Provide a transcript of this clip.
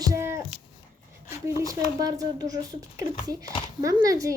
Że wbiliśmy bardzo dużo subskrypcji. Mam nadzieję,